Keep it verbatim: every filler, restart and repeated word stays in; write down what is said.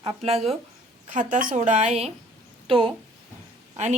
आपला जो खाता सोडा आहे तो. आणि.